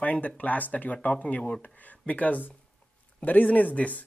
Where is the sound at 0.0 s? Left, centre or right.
Left.